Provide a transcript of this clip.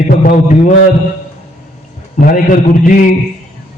दीपक भाऊ दिवर, माणेकर गुरुजी.